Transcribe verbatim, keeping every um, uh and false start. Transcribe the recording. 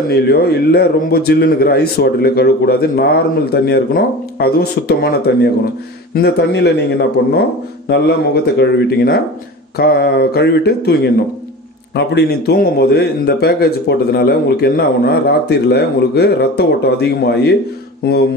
தண்ணியிலையோ இல்லை ரொம்ப ஜில்லுன்னு இருக்கிற ஐஸ் வாட்டர்லையோ கழுவக்கூடாது. நார்மல் தண்ணியாக இருக்கணும், அதுவும் சுத்தமான தண்ணியாக இருக்கணும். இந்த தண்ணியில் நீங்கள் என்ன பண்ணணும், நல்லா முகத்தை கழுவிட்டிங்கன்னா கா கழுவிட்டு தூங்கிடணும். அப்படி நீ தூங்கும் போது இந்த பேக்கேஜ் போட்டதுனால உங்களுக்கு என்ன ஆகும்னா, ராத்திரியில் உங்களுக்கு ரத்த ஓட்டம் அதிகமாகி உங்கள்